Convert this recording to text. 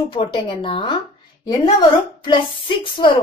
போட்டீங்கன்னா என்ன வரும்? +6 வரும்.